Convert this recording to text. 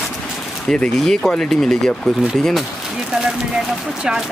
ये देखिए ये क्वालिटी मिलेगी आपको इसमें, ठीक है ना। ये कलर मिल जाएगा आपको 4।